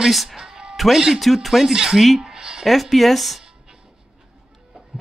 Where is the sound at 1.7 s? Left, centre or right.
Right.